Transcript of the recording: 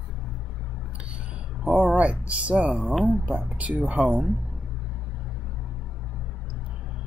Alright, so back to home.